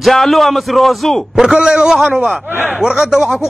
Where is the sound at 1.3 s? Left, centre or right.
Centre.